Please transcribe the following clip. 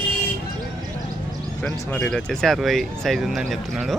Friends మరి ఇది వచ్చేసి 60 సైజు ఉందని చెప్తున్నాడు.